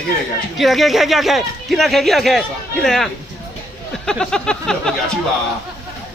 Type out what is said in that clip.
起来，起来，起来，起来，起来，起来，起来，起来啊！你无举手啊！